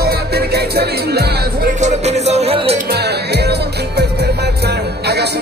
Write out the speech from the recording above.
I been can't tell you lies. When it come to business, I'm handling mine. And I'ma keep face my time. I got some.